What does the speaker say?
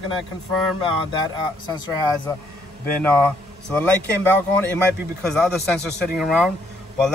Gonna confirm that sensor has been, so the light came back on. It might be because the other sensor sitting around, but.